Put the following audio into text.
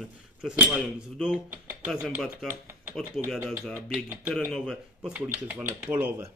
Przesuwając w dół, ta zębatka odpowiada za biegi terenowe, pospolicie zwane polowe.